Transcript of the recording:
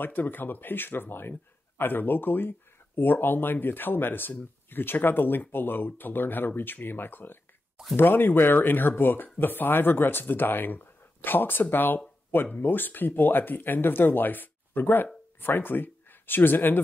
Like to become a patient of mine, either locally or online via telemedicine, you could check out the link below to learn how to reach me in my clinic. Bronnie Ware, in her book, The Five Regrets of the Dying, talks about what most people at the end of their life regret, frankly. She was an end of